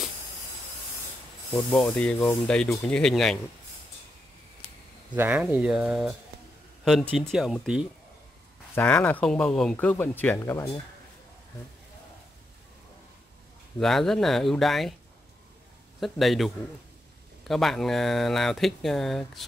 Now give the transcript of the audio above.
Một bộ thì gồm đầy đủ như hình ảnh. Giá thì hơn 9 triệu một tí. Giá là không bao gồm cước vận chuyển các bạn nhé. Giá rất là ưu đãi, rất đầy đủ. Các bạn nào thích.